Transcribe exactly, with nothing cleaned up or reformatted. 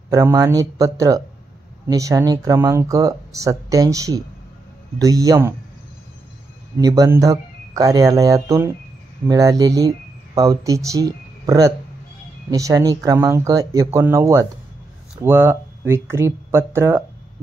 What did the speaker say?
प्रमाणित पत्र निशाणी क्रमांक सत्याऐंशी, दुय्यम निबंधक कार्यालयातून मिळालेली पावतीची प्रत निशाणी क्रमांक एकोणनव्वद व विक्रीपत्र.